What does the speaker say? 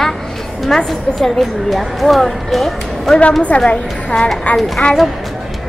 Más especial de mi vida porque hoy vamos a viajar al aeropuerto.